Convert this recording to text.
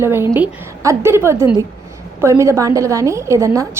వేయండి, అద్దరిపోతుంది. పొయ్యి మీద బాండలు కానీ ఏదన్నా.